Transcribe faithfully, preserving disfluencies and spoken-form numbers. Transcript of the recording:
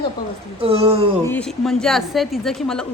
गप्पा बसली. ही- म्हणजे असं आहे तिचं की मला.